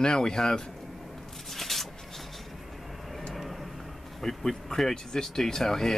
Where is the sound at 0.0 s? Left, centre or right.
Centre.